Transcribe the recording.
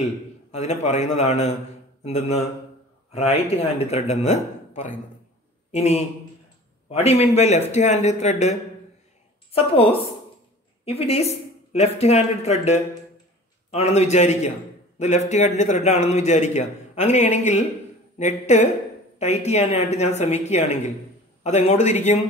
അതിനെ പറയുന്നതാണ് എന്തെന്ന്? Right hand thread എന്ന് പറയുന്നത്. ഇനി what you mean by left hand thread? Suppose if it is left hand thread ആണെന്ന് വിചാരിക്കുക, ഇത് left hand thread ആണെന്ന് വിചാരിക്കുക. അങ്ങനെയാണെങ്കിൽ നെട്ട് ടൈറ്റ് ചെയ്യാനായിട്ട് ഞാൻ ശ്രമിക്കുകയാണെങ്കിൽ അതെങ്ങോട്ട് തിരിക്കും?